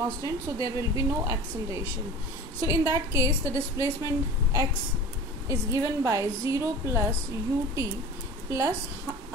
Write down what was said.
Constant, so there will be no acceleration. So in that case, the displacement x is given by 0 plus ut plus